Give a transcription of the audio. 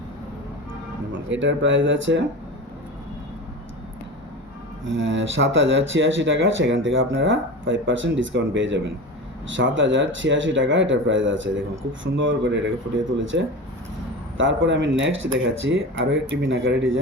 দেখুন, এটার প্রাইস আছে 7086 টাকা, সেখান থেকে আপনারা 5% ডিসকাউন্ট পেয়ে যাবেন। 7086 টাকা এটার প্রাইস আছে। দেখুন, খুব সুন্দর করে এটাকে ফুটিয়ে তুলেছে। তারপরে আমি নেক্সট দেখাচ্ছি আরও একটি মিনাকারি ডিজাইন।